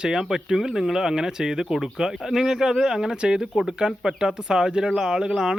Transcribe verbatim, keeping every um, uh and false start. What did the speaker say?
ചെയ്യാൻ പറ്റുമെങ്കിൽ നിങ്ങൾ അങ്ങനെ ചെയ്ത് കൊടുക്കുക. നിങ്ങൾക്കത് അങ്ങനെ ചെയ്ത് കൊടുക്കാൻ പറ്റാത്ത സാഹചര്യമുള്ള ആളുകളാണ്.